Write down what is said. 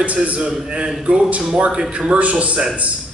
And go-to-market commercial sense.